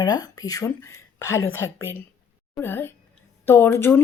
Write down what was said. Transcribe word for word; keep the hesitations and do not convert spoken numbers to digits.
ভীষণ ভালো থাকবেন। তর্জনী।